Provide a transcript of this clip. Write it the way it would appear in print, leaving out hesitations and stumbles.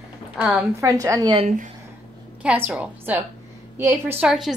French onion casserole. So, yay for starches.